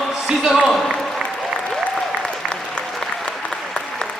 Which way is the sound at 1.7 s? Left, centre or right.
Centre.